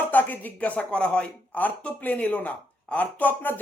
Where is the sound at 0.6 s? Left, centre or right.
Left.